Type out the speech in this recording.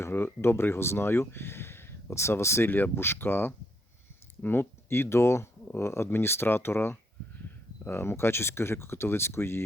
Добре його знаю, отця Василія Бушка, ну і до адміністратора Мукачівської греко-католицької.